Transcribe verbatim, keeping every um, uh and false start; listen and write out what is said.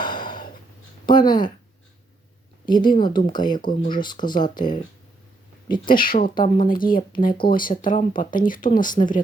У мене єдина думка, яку я можу сказати, і те, що там надія на якогось Трампа, та ніхто нас не врятує.